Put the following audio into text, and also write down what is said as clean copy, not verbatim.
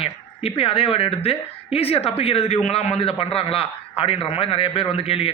இப்போ அதே வேர்டு எடுத்து ஈஸியாக தப்பிக்கிறதுக்கு இவங்களாம் வந்து இதை பண்ணுறாங்களா அப்படின்ற மாதிரி நிறைய பேர் வந்து கேள்வி.